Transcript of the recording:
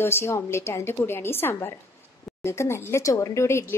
ദോശയും ഓംലെറ്റ്, അതിന്റെ കൂടെയാണ് ഈ സാമ്പാർ. നിങ്ങൾക്ക് നല്ല ചോറിന്റെ കൂടെ ഇഡ്ഡലി.